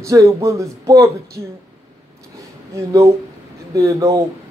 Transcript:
J. Willis Barbecue, you know, and then